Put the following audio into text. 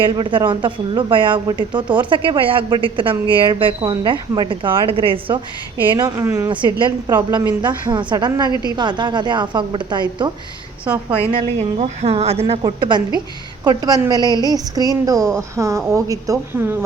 ಹೇಳ್ಬಿಡ್ತಾರೋ ಅಂತ ಫುಲ್ಲು ಭಯ ಆಗ್ಬಿಟ್ಟಿತ್ತು. ತೋರ್ಸೋಕ್ಕೆ ಭಯ ಆಗ್ಬಿಟ್ಟಿತ್ತು ನಮಗೆ ಹೇಳಬೇಕು ಅಂದರೆ. ಬಟ್ ಗಾಡ್ ಗ್ರೇಸು, ಏನೋ ಸಿಗ್ನಲ್ ಪ್ರಾಬ್ಲಮಿಂದ ಸಡನ್ನಾಗಿ ಟಿವಿ ಅದಾಗದೇ ಆಫ್ ಆಗಿಬಿಡ್ತಾಯಿತ್ತು. ಸೊ ಫೈನಲಿ ಹೆಂಗೋ ಅದನ್ನು ಕೊಟ್ಟು ಬಂದ್ವಿ. ಕೊಟ್ಟು ಬಂದಮೇಲೆ ಇಲ್ಲಿ ಸ್ಕ್ರೀನ್ದು ಹೋಗಿತ್ತು.